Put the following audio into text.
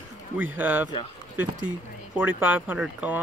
We have 4,500 kilometers.